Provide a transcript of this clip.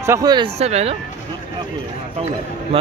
أخويا العزيز تابعنا؟ أخويا ما عطاونا. ما.